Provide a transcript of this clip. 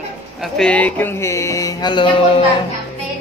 Afi Kyung Hee, hello.